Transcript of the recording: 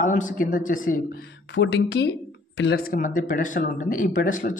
Columns కింద వచ్చేసి ఫూటింగ్కి పిల్లర్స్కి మధ్య పెడస్టల్ ఉంటుంది. ఈ పెడస్టల్.